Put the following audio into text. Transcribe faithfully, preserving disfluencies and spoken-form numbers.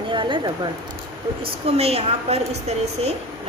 वाला रबड़, तो इसको मैं यहाँ पर इस तरह से।